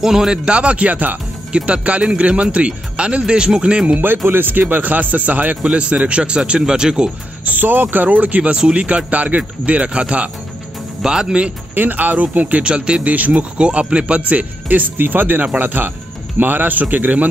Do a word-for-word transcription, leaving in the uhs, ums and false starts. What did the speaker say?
उन्होंने दावा किया था कि तत्कालीन गृह मंत्री अनिल देशमुख ने मुंबई पुलिस के बर्खास्त सहायक पुलिस निरीक्षक सचिन वझे को सौ करोड़ की वसूली का टारगेट दे रखा था। बाद में इन आरोपों के चलते देशमुख को अपने पद से इस्तीफा देना पड़ा था। महाराष्ट्र के गृह।